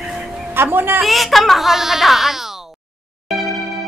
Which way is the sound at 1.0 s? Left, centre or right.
Centre.